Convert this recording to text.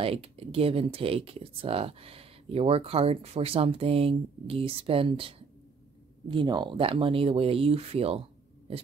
Like give and take. It's you work hard for something, you spend, you know, that money the way that you feel is.